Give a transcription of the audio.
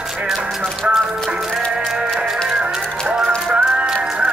In the frosty air, what a bright